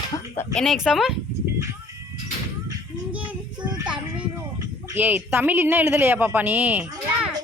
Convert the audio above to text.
என்ன எக்ஸாமு? ஏய், தமிழ் இன்னும் எழுதலையா பாப்பா நீ?